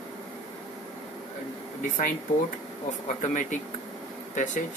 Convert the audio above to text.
Define port of automatic passage.